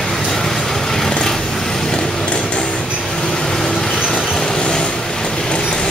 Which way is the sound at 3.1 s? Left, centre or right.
Centre.